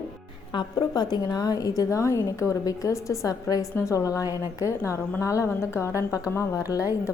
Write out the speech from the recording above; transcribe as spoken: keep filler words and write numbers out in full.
அப்புறம் பார்த்தீங்கன்னா இதுதான் எனக்கு ஒரு பிக்கஸ்ட் சர்ப்ரைஸ்னு சொல்லலாம் எனக்கு. நான் ரொம்ப நாளாக வந்து கார்டன் பக்கமாக வரல. இந்த.